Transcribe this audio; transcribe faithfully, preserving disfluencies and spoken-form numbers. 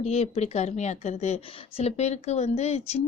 முடியை எப்படி கருமையாக்குறது? சில பேருக்கு வந்து சின்ன.